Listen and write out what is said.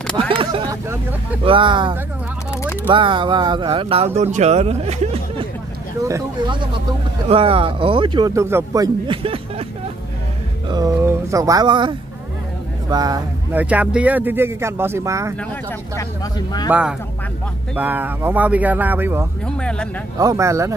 បាទបាទបាទដើមទុនច្រើន ចូលទូកគេមកទូក បាទអូជួលទូកទៅពេញអូសុខបាយបងបាទនៅចាំទីទីគេកាត់បោះសីមា ហ្នឹងចាំកាត់បោះសីមា បាទ ចង់បានបោះតិច បាទបងមកពីកាណាវិញបង? ខ្ញុំមែលិនណា។ អូមែលិន។